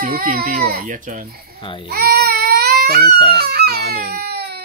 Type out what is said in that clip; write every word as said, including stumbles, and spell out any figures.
少見啲喎，呢一張。係中場曼聯。